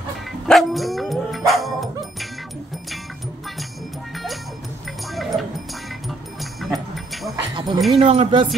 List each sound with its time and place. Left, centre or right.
0.5 s dog: centre
5.0 s a sound: centre
6.0 s music: centre
7.5 s dog: centre
8.0 s speech: right